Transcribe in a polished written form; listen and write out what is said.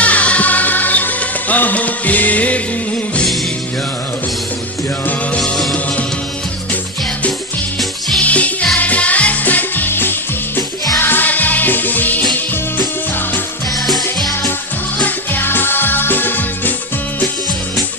અહો કેવું વિદ્યા ઉદ્યાન.